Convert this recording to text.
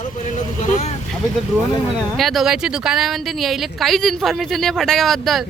अबे, इथं ड्रोन आहे म्हणा. या दोघांची दुकान आहे म्हणते आणि यायले काहीच इन्फॉर्मेशन नाही फटाक्याबद्दल.